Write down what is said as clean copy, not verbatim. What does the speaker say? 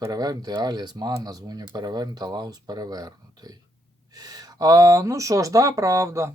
Перевернутий, Аліс, Манна, Вуньо перевернута, Лагус перевернутий. Ну що ж, да, правда.